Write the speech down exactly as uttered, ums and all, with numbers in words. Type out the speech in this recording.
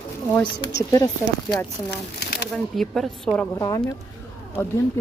Ось чотири сорок п'ять ціна. Ервен Піпер сорок грамів, один.